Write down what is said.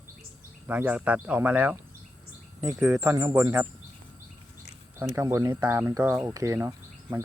หลังจากตัดออกมาแล้ว นี่คือท่อนข้างบนครับ ท่อนข้างบนนี้ตามันก็โอเคเนาะมัน